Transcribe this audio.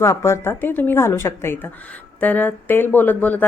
वापरता ते तुम्ही घालू शकता इथं. तर तेल बोलत बोलत.